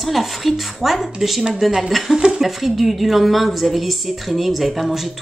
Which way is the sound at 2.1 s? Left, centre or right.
Right.